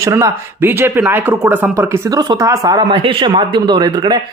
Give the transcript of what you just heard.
BJP ನಾಯಕರು ಕೂಡ ಸಂಪರ್ಕಿಸಿದ್ರು. ಸ್ವತಃ ಸಾರಾ ಮಹೇಶ್ ಮಾಧ್ಯಮದವರ ಎದುರುಗಡೆ.